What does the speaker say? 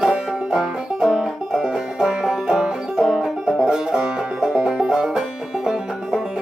(no speech)